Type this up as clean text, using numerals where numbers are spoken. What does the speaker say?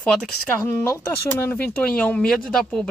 Foda que esse carro não tá acionando ventoinha, o medo de dar problema.